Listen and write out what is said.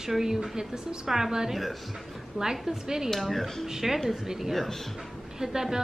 Sure you hit the subscribe button. Yes. Like this video. Yes. Share this video. Yes. Hit that bell.